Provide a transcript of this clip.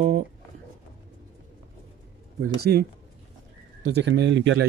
Pues así. Entonces déjenme limpiarle ahí.